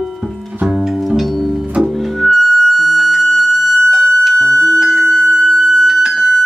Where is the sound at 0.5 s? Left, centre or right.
Centre.